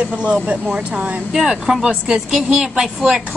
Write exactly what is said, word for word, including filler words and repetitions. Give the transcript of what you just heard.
Give it a little bit more time. Yeah, Crumbus goes, get here by four o'clock.